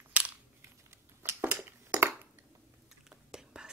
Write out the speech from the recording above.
Tem